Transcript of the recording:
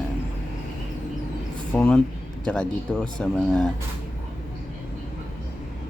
Font, tsaka dito sa mga.